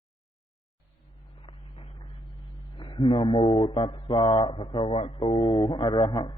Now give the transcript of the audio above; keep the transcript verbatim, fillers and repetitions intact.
นะโมตัสสะภะคะวะโตอะระหะ